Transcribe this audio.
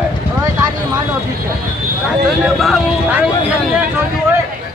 હવે તારી માનો ભીખે. તને બાબુ. તારી.